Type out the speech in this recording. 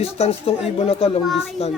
Distance tong ibon na to, long distance.